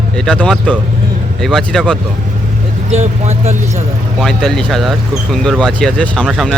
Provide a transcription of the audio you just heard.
এটা তোমার তো? এই বাছিটা কত? 45,000। 45,000। খুব সুন্দর বাছি আছে, সামনাসামনি।